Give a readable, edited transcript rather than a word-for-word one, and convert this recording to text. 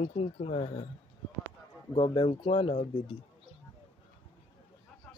Banku nko ara. Gɔbɛ nko ara na wobɛdi.